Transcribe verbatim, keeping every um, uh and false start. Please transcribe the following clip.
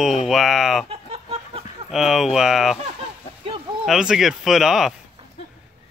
Wow. Oh, wow. Good boy. That was a good foot off.